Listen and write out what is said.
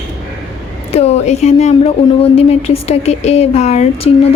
তো এখানে আমরা অনুবন্ধী ম্যাট্রিক্সটাকে এ ভার চিহ্ন।